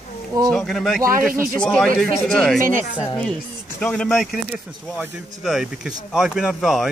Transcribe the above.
It's not going to make any difference to what I do today. 15 minutes at least. It's not going to make any difference to what I do today because I've been advised.